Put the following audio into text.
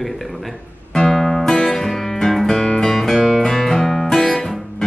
때문에.